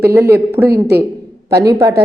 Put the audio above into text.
పిల్లలు ఎప్పుడూ ఇంతే, పని పాట.